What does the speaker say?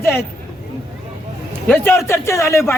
आहेत, याच्यावर चर्चा झाली पाहिजे.